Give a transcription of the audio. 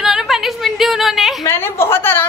उन्होंने पनिशमेंट दी उन्होंने। मैंने बहुत आराम।